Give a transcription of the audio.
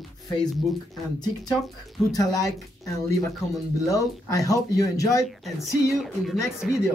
Facebook and TikTok. Put a like and leave a comment below. I hope you enjoyed and see you in the next video.